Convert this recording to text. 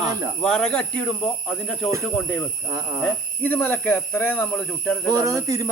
വറക് അട്ടിയിടുമ്പോ അതിന്റെ ചോട്ട് കൊണ്ടേ വെക്കുക. ഇത് മലക്ക് എത്ര നമ്മൾ ചുട്ടരച്ച. ഓരോന്ന്.